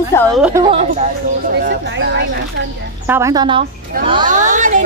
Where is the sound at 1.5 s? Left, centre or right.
Right.